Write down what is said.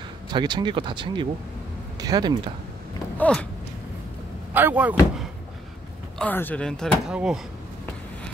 자기 챙길 거 다 챙기고 이렇게 해야 됩니다. 아, 아이고 아이고. 아, 이제 렌탈에 타고.